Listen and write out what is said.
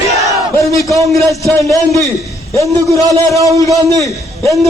మరి మీ కాంగ్రెస్ స్టాండ్ ఏంది? ఎందుకు రాలే రాహుల్ గాంధీ? ఎందుకు?